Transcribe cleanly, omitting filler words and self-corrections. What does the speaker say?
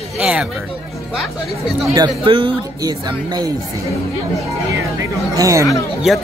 Ever. The food is amazing. And you